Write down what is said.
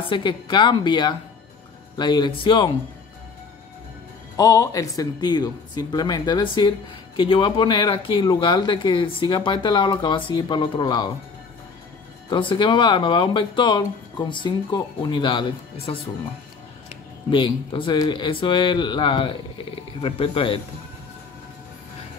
Hace que cambia la dirección o el sentido. Simplemente es decir, que yo voy a poner aquí, en lugar de que siga para este lado, lo que va a seguir para el otro lado. Entonces, ¿qué me va a dar? Me va a dar un vector con 5 unidades, esa suma. Bien, entonces eso es respecto a esto.